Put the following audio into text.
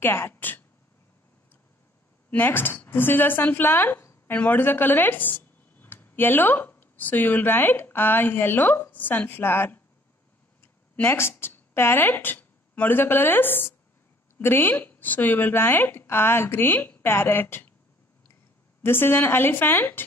Cat. Next, this is a sunflower, and what is the color? It's yellow. So you will write a yellow sunflower. Next, parrot. What is the color is? Green. So you will write a green parrot. This is an elephant.